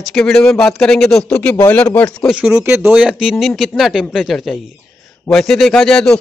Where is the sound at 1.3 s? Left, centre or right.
Left.